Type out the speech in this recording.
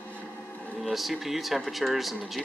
You know, CPU temperatures and the